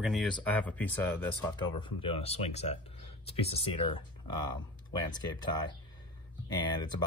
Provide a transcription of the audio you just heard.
We're gonna use, I have a piece of this left over from doing a swing set. It's a piece of cedar landscape tie, and it's about